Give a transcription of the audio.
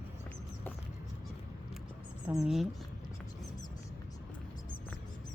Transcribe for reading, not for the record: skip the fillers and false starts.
ตรงนี้